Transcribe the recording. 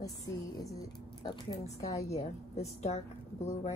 Let's see, is it up here in the sky? Yeah, this dark blue right.